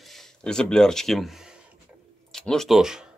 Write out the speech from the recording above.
Экземплярчики. Ну что ж.